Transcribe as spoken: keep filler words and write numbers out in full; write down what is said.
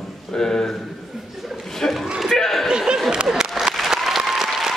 Е,